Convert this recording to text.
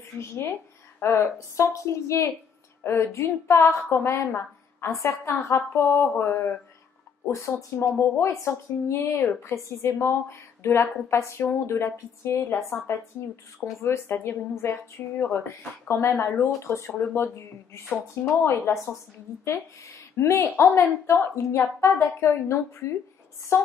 Réfugiés, sans qu'il y ait d'une part quand même un certain rapport aux sentiments moraux et sans qu'il n'y ait précisément de la compassion, de la pitié, de la sympathie ou tout ce qu'on veut, c'est-à-dire une ouverture quand même à l'autre sur le mode du sentiment et de la sensibilité. Mais en même temps, il n'y a pas d'accueil non plus sans